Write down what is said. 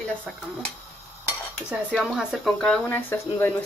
Y la sacamos. Entonces así vamos a hacer con cada una de nuestras.